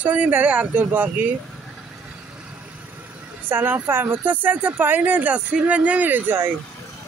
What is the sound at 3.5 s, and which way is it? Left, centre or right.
Speech, right.